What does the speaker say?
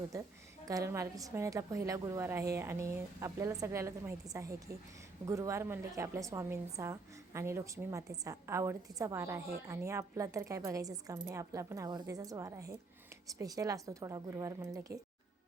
होतं, कारण मार्गशीर्ष महिन्यातला पहिला गुरुवार आहे आणि आपल्याला सगळ्याला तर माहितीच आहे की गुरुवार म्हणले की आपल्या स्वामींचा आणि लक्ष्मी मातेचा आवडतीचा वार आहे. आणि आपला तर काय बघायचंच काम नाही, आपला पण आवडतीचाच वार आहे. स्पेशल असतो थोडा गुरुवार म्हणलं की.